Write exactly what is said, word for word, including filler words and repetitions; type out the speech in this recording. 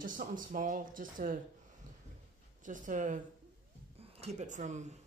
Just something small, just to, just to keep it from